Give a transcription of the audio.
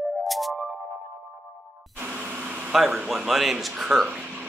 Hi everyone, my name is Kirk.